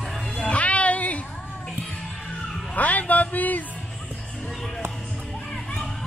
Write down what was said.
Hi! Hi, Bobbies!